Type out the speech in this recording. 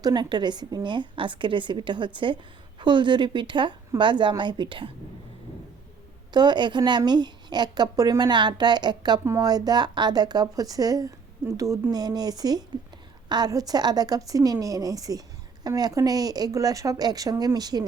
নতুন একটা রেসিপি নিয়ে। আজকের রেসিপিটা হচ্ছে ফুলঝুরি পিঠা বা জামাই পিঠা। তো এখানে আমি 1 কাপ পরিমাণে আটা, 1 কাপ ময়দা, আধা কাপ হচ্ছে দুধ নিয়ে নিয়েছি, আর হচ্ছে আধা কাপ চিনি নিয়ে নিয়েছি। আমি এখন এগুলো সব একসঙ্গে মিশিয়ে।